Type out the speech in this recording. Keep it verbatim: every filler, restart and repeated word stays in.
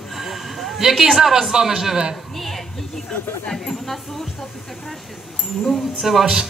Який зараз з вами живе? Ні, її татусеві. Вона свого ж татуся краще знає. Ну, це ваше.